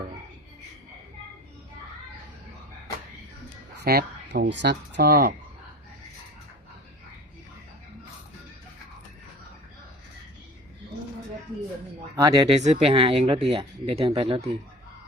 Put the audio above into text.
แฟบผงซักฟอก อ๋อ เดี๋ยวซื้อไปหาเองรสดีอ่ะ เดี๋ยวเดินไปรสดี